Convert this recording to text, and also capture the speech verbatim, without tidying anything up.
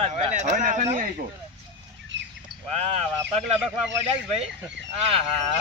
હવે નશા નહીં આવી. વાહ વાહ, પગલા બખવા પડ્યા છે ભાઈ. હા હા.